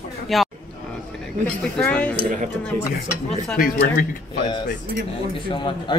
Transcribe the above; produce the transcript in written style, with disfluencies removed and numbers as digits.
Yeah. Okay, crispy fries. I'm gonna have to pace myself. Please, wherever you can find space. Thank you so much.